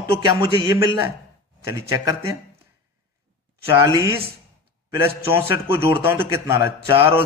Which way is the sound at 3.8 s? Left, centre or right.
Centre.